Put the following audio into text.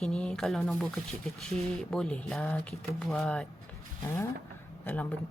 Ini kalau nombor kecil-kecil bolehlah kita buat dalam bentuk.